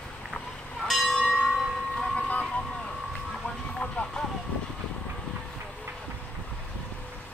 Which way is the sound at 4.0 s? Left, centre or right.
Left.